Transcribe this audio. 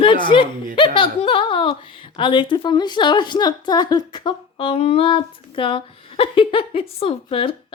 Dla mnie, tak. No, ale jak ty pomyślałaś, Natalko, o matka, super.